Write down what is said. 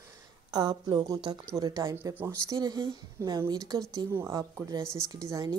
आप लोगों तक पूरे टाइम पे पहुंचती रहें। मैं उम्मीद करती हूँ आपको ड्रेसेस की डिज़ाइनिंग।